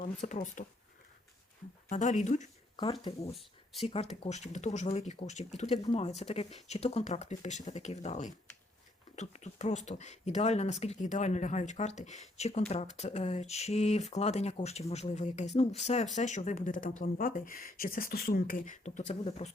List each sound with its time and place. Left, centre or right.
0.0 s speech: left
1.9 s speech: left